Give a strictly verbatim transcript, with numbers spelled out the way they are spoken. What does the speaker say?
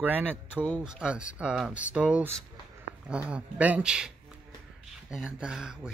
Granite tools, uh, uh, stoves, uh, bench, and uh, we